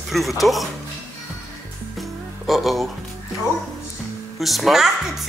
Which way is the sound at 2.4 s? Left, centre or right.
Centre.